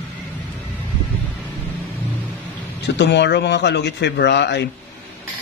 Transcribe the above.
So tomorrow mga kalugit, February, ay.